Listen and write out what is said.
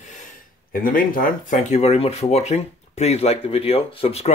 In the meantime, thank you very much for watching. Please like the video, subscribe.